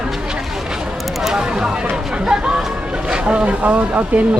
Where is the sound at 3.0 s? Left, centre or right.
Right.